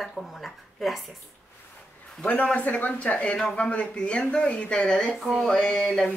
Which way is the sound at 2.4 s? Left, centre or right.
Left.